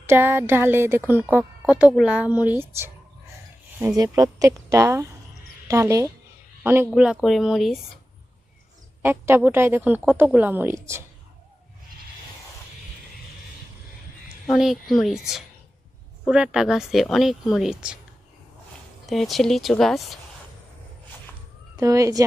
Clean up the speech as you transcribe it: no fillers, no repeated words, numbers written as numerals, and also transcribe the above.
একটা ডালে দেখুন কতগুলা মরিচ, এই যে প্রত্যেকটা ডালে অনেকগুলা করে মরিচ, একটা বুটায় দেখুন কতগুলা মরিচ, অনেক মরিচ, পুরাটা গাছে অনেক মরিচ। তো হচ্ছে লিচু গাছ। তো এই যে।